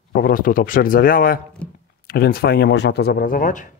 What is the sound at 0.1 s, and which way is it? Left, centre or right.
Speech, left.